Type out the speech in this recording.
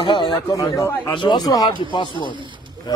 Come here. She also have the password.